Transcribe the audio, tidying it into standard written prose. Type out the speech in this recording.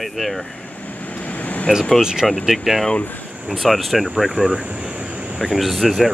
Right there, as opposed to trying to dig down inside a standard brake rotor. I can just zizz that